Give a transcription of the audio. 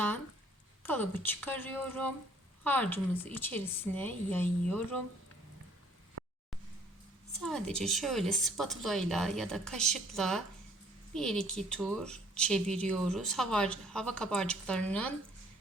Kalıbı çıkarıyorum. Harcımızı içerisine yayıyorum. Sadece şöyle spatula ile ya da kaşıkla 1-2 tur çeviriyoruz. Hava kabarcıklarının.